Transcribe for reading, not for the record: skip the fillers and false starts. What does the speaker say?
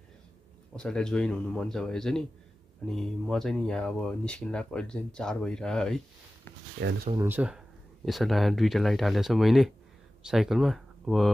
कसैलाई जोइन हुनु मन छ भए चाहिँ नि। अनि म चाहिँ नि यहाँ अब निस्किन लागेको, अहिले चाहिँ 4 भइरह है। हेर्न सक्नुहुन्छ, यसैलाई दुईवटा लाइट हालेको छ मैले साइकलमा। अब।